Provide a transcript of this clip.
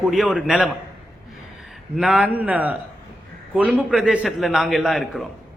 கூடிய ஒரு நிலைமை. நான் கொழும்பு பிரதேசத்தில் நாங்கள் எல்லாம் இருக்கிறோம்.